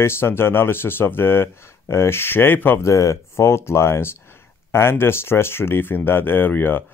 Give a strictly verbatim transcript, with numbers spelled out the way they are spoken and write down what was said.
Based on the analysis of the uh, shape of the fault lines and the stress relief in that area.